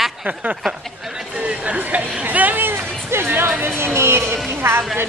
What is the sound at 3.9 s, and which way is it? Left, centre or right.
Speech, right.